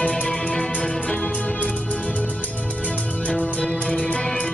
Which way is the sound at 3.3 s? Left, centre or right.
Left.